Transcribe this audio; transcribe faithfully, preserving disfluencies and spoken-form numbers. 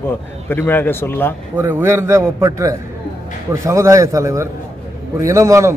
பெருமையாக சொல்லலாம். ஒரு உயர்ந்த ஒப்பற்ற ஒரு சமுதாய தலைவர், ஒரு இனமானம்.